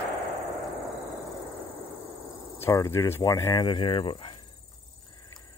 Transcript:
It's hard to do this one-handed here, but.